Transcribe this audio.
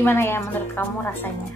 Gimana ya menurut kamu rasanya?